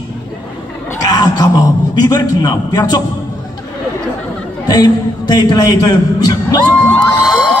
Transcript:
Ah, come on. We working now. We are job. They play the. No.